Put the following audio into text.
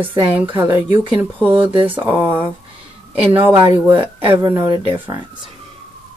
The same color. You can pull this off and nobody will ever know the difference.